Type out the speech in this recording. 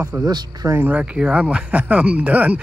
Off of this train wreck here. I'm done.